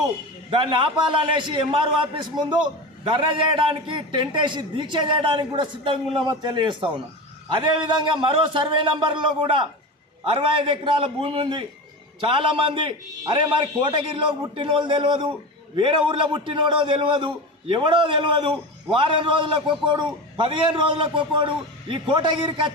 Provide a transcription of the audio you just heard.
దాన్ని ఆపాలనేసి MRO office ముందు ధర్నా చేయడానికి, టెంట్ వేసి దీక్ష చేయడానికి కూడా సిద్ధంగా ఉన్నామని తెలియజేస్తా ఉన్నాం. అదేవిధంగా మరో సర్వే నంబర్లో కూడా 65 ఎకరాల భూమి ఉంది. చాలామంది అరే మరి కోటగిరిలో పుట్టినోళ్ళు తెలియదు, వేరే ఊర్లో పుట్టినోడో తెలియదు, ఎవడో తెలియదు, వారం రోజులకు ఒక్కోడు, 15 రోజులకు ఒక్కోడు ఈ కోటగిరికి.